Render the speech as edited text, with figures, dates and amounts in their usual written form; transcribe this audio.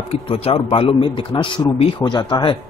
आपकी त्वचा और बालों में दिखना शुरू भी हो जाता है।